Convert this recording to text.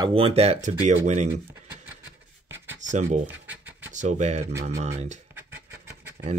I want that to be a winning symbol so bad in my mind. And